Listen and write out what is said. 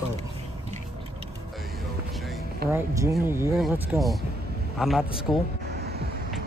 All right, junior year, let's go. I'm at the school.